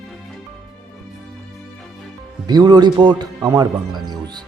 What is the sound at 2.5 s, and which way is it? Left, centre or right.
Speech, centre.